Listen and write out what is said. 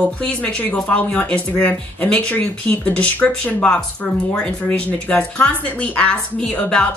Please make sure you go follow me on Instagram and make sure you peep the description box for more information that you guys constantly ask me about.